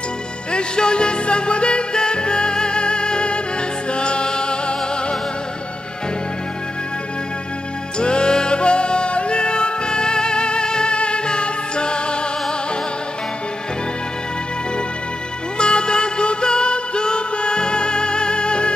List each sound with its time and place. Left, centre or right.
0.5 s music: left
8.0 s music: left
15.5 s music: left